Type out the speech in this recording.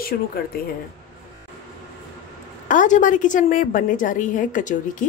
शुरू करते हैं। आज हमारे किचन में बनने जा रही है कचौरी की।